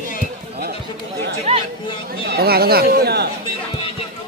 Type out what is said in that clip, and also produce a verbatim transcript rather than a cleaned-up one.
Tengah, tengah.